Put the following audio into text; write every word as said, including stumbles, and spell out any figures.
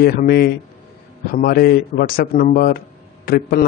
हमें हमारे WhatsApp number triple.